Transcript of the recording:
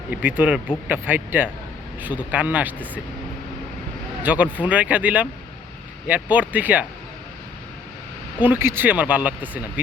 এই ভিতরের বুকটা ফাইটটা শুধু কান্না আসতেছে। যখন ফোন রেখা দিলাম, এরপর থেকে কোনো কিছুই আমার ভালো লাগতেছে না।